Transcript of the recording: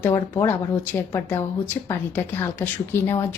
দেওয়ার পর আবার হচ্ছে একবার দেওয়া হচ্ছে পানিটাকে হালকা শুকিয়ে নেওয়ার।